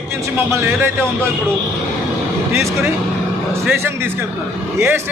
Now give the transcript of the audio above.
ఎక్కించి మమ్మల్ని ఏదైతే ఉందో ఇప్పుడు తీసుకుని స్టేషన్కి తీసుకెళ్తున్నారు. ఏ